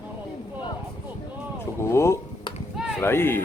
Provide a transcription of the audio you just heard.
초구 스트라이크.